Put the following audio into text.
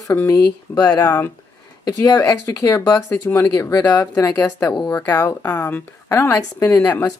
For me, but if you have extra care bucks that you want to get rid of, then I guess that will work out. I don't like spending that much.